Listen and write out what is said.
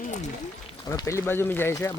હવે પેલી બાજુ જાય છે.